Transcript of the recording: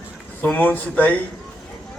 सोमवंशीताई.